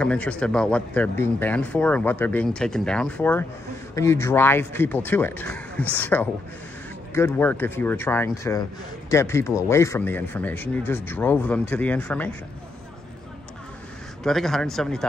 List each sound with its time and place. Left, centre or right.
0.0 s speech: centre
14.2 s speech: centre